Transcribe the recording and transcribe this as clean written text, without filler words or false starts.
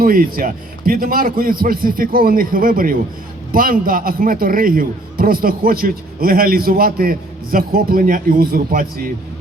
Під маркою сфальсифікованих виборів банда Ахмето-Ригів просто хочуть легалізувати захоплення і узурпації.